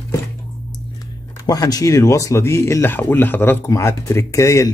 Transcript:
وهنشيل الوصلة دي اللي هقول لحضراتكم على التركاية.